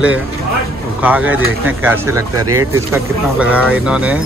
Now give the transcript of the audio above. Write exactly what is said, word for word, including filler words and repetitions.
तो खा के देखते हैं कैसे लगता है। रेट इसका कितना लगा इन्होंने।